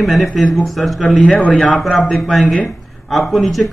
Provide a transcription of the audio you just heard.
मैंने Facebook search कर ली है और यहाँ पर आप देख पाएंगे आपको नीचे।